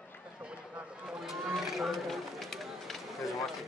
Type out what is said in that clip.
Doesn't watch.